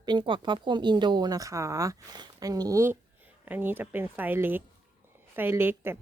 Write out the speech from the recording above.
เป็นกวักพระพรหมอินโดนะคะ อันนี้จะเป็นไซส์เล็ก ไซส์เล็กแต่